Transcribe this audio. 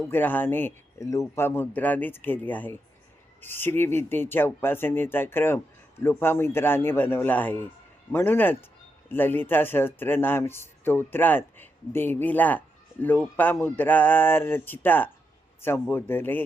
अनुग्रहाने लोपामुद्रानेच केली आहे. श्रीविद्येच्या उपासनेचा क्रम लोपामुद्राने बनवला आहे. म्हणूनच ललिता सहस्त्रनाम स्तोत्रात देवीला लोपामुद्रारचिता संबोधले.